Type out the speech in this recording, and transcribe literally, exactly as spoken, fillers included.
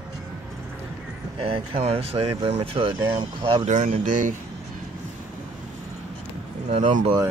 Yeah, come on, this lady bring me to a damn club during the day. You know them boy.